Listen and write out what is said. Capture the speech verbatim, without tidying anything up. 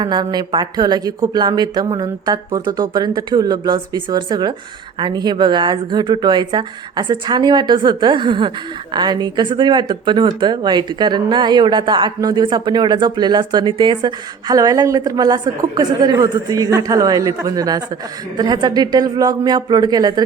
राहणार नाही. पाठ ठेवला की खूप लांब येतं, म्हणून तात्पुरतं तोपर्यंत ठेवलं ब्लाऊज पीसवर सगळं. आणि हे बघा, आज घट उठवायचा, असं छानही वाटत होतं आणि कसं तरी वाटत पण होतं वाईट, कारण ना एवढा आता आठ नऊ दिवस आपण एवढा जपलेला असतो आणि ते असं हलवायला लागलं तर मला असं खूप कसं तरी होत होतं, ही घट हलवायलेत म्हणून असं. तर ह्याचा डिटेल व्लॉग मी अपलोड केला तर.